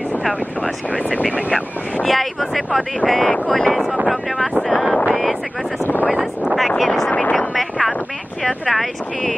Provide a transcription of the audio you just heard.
E tal, então acho que vai ser bem legal. E aí você pode colher sua própria maçã, pêssego, essas coisas. Aqui eles também têm um mercado bem aqui atrás que